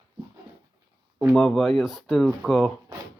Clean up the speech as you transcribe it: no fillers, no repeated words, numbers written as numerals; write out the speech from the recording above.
Umowa jest tylko.